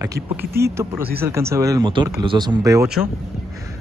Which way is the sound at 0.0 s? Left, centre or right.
Centre.